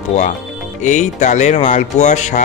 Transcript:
এই তালের মালপোয়ার স্বাদ।